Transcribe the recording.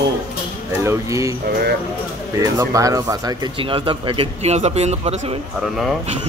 El OG. A ver. Pidiendo paro, para saber qué chingado está pidiendo paro ese güey. I don't know.